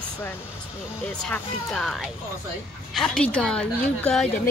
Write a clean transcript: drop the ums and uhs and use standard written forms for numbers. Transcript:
Friend, his name is Happy Guy. Happy Guy, you guy that.